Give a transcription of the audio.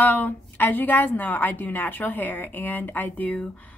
So as you guys know, I do natural hair and I do